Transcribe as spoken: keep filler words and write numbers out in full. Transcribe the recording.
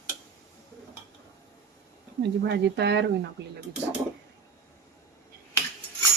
म्हणजे भाजी तयार होईल आपली लगेच.